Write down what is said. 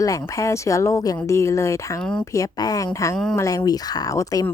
แหล่งแพร่เชื้อโรคอย่างดีเลยทั้งเพลี้ยแป้งทั้งแมลงหวี่ขาวเต็ม